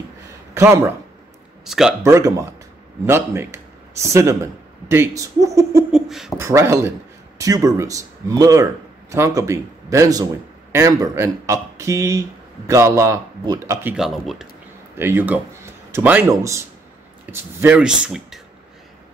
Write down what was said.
Khamrah, it's got bergamot, nutmeg, cinnamon, dates, praline, tuberose, myrrh, tonka bean, benzoin, amber, and akigala wood. Akigala wood. There you go. To my nose, it's very sweet.